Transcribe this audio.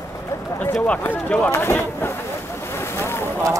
بس جواك جواك.